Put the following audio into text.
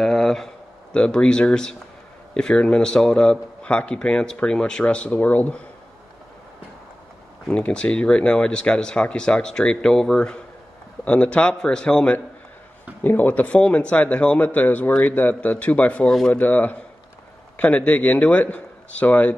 The Breezers, if you're in Minnesota, hockey pants, pretty much the rest of the world. And you can see right now I just got his hockey socks draped over. On the top for his helmet, you know, with the foam inside the helmet, I was worried that the 2x4 would kind of dig into it. So I